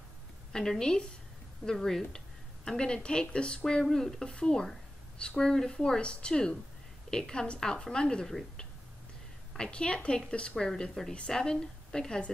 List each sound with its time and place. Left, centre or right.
0.5 s a woman's voice: centre
9.5 s a woman's voice: centre